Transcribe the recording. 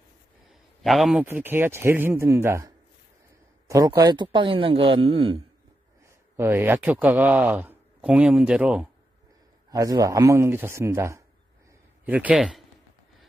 야간무 뿌리 캐기가 제일 힘듭니다. 도로가에 뚝방 있는 건 약효과가 공해 문제로 아주 안 먹는 게 좋습니다. 이렇게.